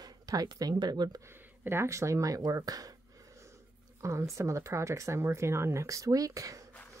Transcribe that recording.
type thing, but it actually might work on some of the projects I'm working on next week.